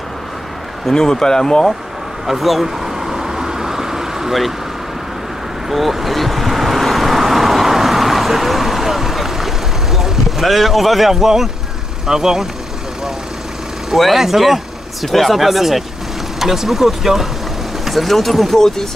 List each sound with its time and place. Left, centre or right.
0.9 s speech: centre
2.2 s vehicle: centre
5.7 s vehicle: centre
12.1 s speech: centre
13.8 s speech: centre